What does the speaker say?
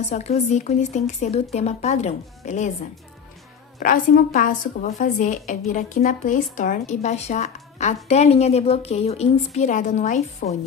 Só que os ícones têm que ser do tema padrão, beleza? Próximo passo que eu vou fazer é vir aqui na Play Store e baixar a telinha de bloqueio inspirada no iPhone.